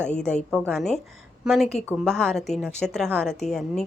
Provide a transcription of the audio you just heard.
ఇది అయిపోగానే మనకి కుంభహారతి, నక్షత్రహారతి అన్నీ.